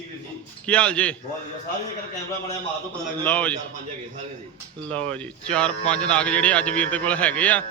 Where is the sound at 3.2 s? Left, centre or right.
Centre.